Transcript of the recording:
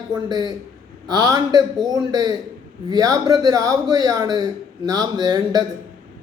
കൊണ്ട് ആണ്ട് പൂണ്ട് വ്യാപൃതരാവുകയാണ് നാം വേണ്ടത്.